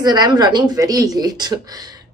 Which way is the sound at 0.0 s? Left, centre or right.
Centre.